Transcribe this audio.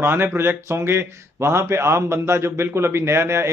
पुराने प्रोजेक्ट्स होंगे वहां पे आम बंदा जो बिल्कुल अभी नया नया।